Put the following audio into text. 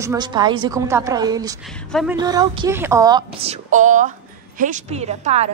Os meus pais e contar pra eles. Vai melhorar o quê? Ó, ó, respira, para.